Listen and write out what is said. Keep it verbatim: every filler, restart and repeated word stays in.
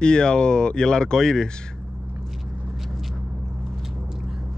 I el, i l'arco iris.